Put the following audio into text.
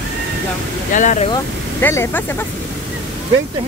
Ya la regó. Dele, pase, pase. 20.